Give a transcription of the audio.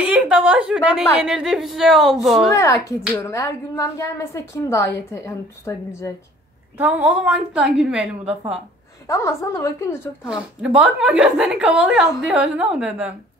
İlk defa Şule'nin yenildiği bir şey oldu. Şunu merak ediyorum. Eğer gülmem gelmese kim daha hani tutabilecek? Tamam, o zaman cidden gülmeyelim bu defa. Ama sana bakınca çok tamam. Bakma, gözlerini kapalı yap diye öyle mi dedim?